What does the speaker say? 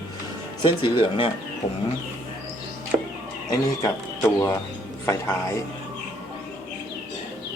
เส้นสีเหลืองเนี่ยผม ไอ้นี่กับตัวไฟท้าย